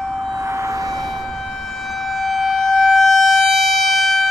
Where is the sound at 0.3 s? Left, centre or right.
Right.